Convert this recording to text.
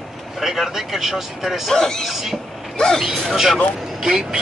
Regardez quelque chose d'intéressant. Ici, nous avons Gay.